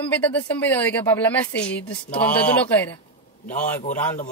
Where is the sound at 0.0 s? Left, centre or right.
Centre.